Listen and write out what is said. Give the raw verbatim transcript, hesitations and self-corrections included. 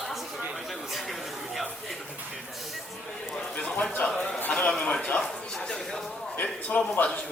그래서 활짝, 가능하면 활짝. 예, 서로 한번 봐주시고.